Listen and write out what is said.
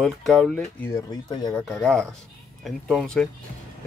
El cable y derrita y haga cagadas. Entonces,